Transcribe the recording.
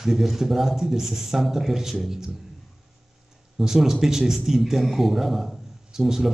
dei vertebrati del 60%. Non sono specie estinte ancora, ma sono sulla